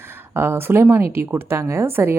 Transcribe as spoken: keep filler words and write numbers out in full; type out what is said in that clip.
Soleimani tea கொடுத்தாங்க. சரி.